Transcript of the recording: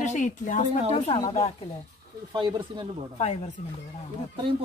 ഷീറ്റിൽ ആസ്ബറ്റോസ് ആണോ ബാക്കില്? Fibre cement board. Fibre cement board. ഇത് ഇത്രയും.